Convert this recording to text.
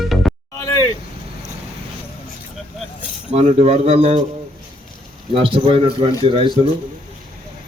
మొన్నటి వరదల్లో నష్టపోయినటువంటి రైతులు.